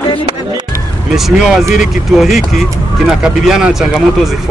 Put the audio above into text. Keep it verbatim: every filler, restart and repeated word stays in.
Mheshimiwa Waziri, kituo hiki kinakabiliana na changamoto zifuatazo.